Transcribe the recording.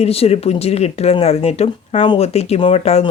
തിരിച്ചൊരു പുഞ്ചിരി കിട്ടില്ലെന്നറിഞ്ഞിട്ടും ആ മുഖത്തേക്ക് ഇമവെട്ടാതെ.